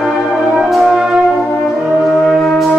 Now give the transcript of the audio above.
(no speech)